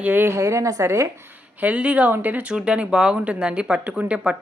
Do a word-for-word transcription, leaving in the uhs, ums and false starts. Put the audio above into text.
ఏ hair అయినా సరే హెల్దీగా ఉంటేనే చూడ్డానికి బాగుంటుందండి. పట్టుకుంటే పట్టు.